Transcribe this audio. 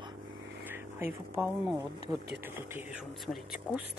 А его полно. Вот где-то тут я вижу, вон, смотрите, куст.